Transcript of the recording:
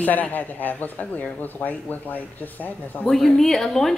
Said I had to have was uglier. It was white with like just sadness all over it. Well, you need a loin.